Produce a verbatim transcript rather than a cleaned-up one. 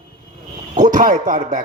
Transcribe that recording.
কোথায় তার ব্যাখ্যা?